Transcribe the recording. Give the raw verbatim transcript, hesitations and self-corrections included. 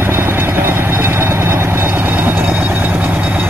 (no speech)